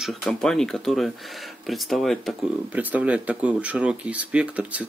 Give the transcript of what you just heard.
Компаний, которая представляет такой вот широкий спектр.